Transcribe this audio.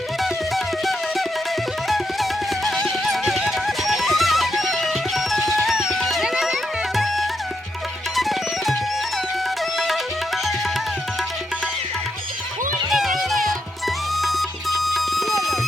(no speech)